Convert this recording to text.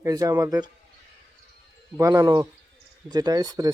এই যে আমাদের বানানো যেটা স্প্রে।